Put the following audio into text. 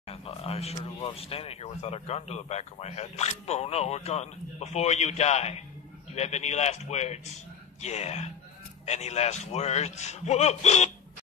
I sure do love standing here without a gun to the back of my head. Oh no, a gun. Before you die, do you have any last words? Yeah. Any last words?